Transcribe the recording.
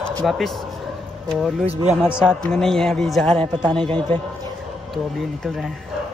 वापस। और लुइस भी हमारे साथ में नहीं है, अभी जा रहे हैं पता नहीं कहीं पे, तो अभी निकल रहे हैं।